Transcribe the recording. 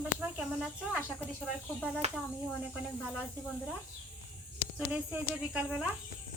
তোমরা সবাই কেমন আছো? আশা করি সবাই খুব ভালো আছো। আমিও অনেক অনেক ভালো আছি বন্ধুরা। চলে এসেছি এই যে বিকালবেলা।